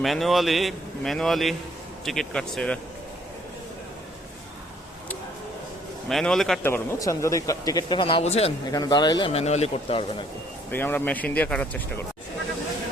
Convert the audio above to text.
Manually ticket কাটছে এরা। Manually কাটতে পারবেন, বুঝছেন? যদি টিকিট কাটা না বুঝেন, এখানে দাঁড়াইলে ম্যানুয়ালি করতে পারবেন আর কি। দেখি আমরা মেশিন দিয়ে কাটার চেষ্টা করব।